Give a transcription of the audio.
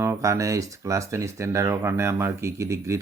কাৰণে, ক্লাছ 10 ষ্টেণ্ডাৰ্ডৰ কাৰণে আমাৰ কি কি ডিগ্ৰীত।